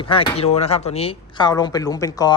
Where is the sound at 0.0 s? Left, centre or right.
Centre.